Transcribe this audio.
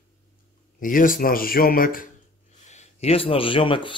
Jest nasz ziomek. Jest nasz ziomek w